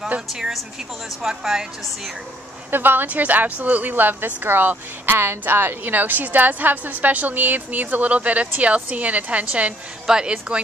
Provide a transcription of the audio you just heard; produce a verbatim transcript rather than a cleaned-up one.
Volunteers and people that walk by just see her. The volunteers absolutely love this girl, and uh, you know, she does have some special needs, needs a little bit of T L C and attention, but is going